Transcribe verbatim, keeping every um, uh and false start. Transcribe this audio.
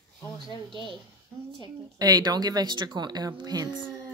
Almost every day. Technically. Hey, don't give extra co- uh, hints.